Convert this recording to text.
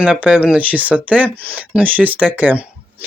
Напевно, чи соте, ну щось таке.